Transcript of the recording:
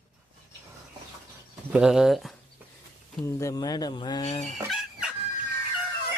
இப்போ இந்த மேடமை.